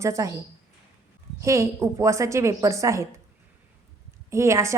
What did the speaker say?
आहे. हे उपवासाचे वेपर्स आहेत. हे अशा.